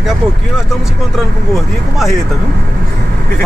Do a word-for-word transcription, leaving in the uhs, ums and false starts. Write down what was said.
Daqui a pouquinho nós estamos encontrando com o Gordinho e com o Marreta, viu?